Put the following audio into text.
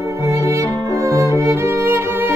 (no speech)